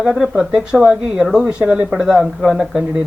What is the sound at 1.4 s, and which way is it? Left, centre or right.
Speech, centre.